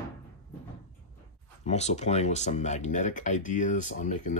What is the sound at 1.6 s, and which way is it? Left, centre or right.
Speech, centre.